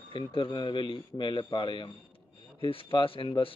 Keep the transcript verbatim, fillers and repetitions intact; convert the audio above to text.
In Tirunelveli, Melapalayam. His first